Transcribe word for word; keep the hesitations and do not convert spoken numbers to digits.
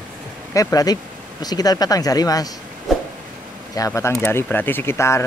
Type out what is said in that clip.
Oke, berarti sekitar petang jari, Mas. Ya, petang jari berarti sekitar.